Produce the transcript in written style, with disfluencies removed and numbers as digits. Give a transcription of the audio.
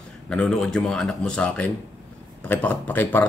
Nanonood yung mga anak mo sa akin. Pakiparating.